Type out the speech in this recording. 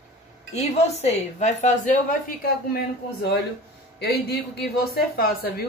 E você, vai fazer ou vai ficar comendo com os olhos? Eu indico que você faça, viu?